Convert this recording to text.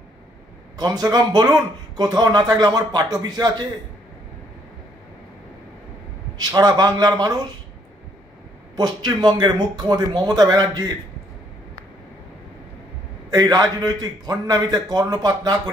কমসে কম বলুন, কোথাও না থাকলে আমার পার্টি অফিসে আছে। সারা বাংলার মানুষ পশ্চিমবঙ্গের মুখ্যমন্ত্রী মমতা ব্যানার্জির এই রাজনৈতিক ভণ্ডামিতে কর্ণপাত না করে।